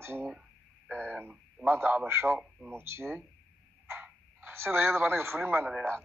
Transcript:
Maanta cabasho muujiyey sida iyadaba anaga fulin baana la yidhaahda.